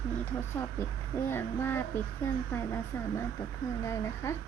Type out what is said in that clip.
นี้ทดสอบปิดเครื่องว่าปิดเครื่องไปแล้วสามารถเปิดเครื่องได้นะคะ